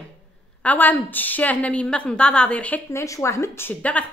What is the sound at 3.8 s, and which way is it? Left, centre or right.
Speech, left.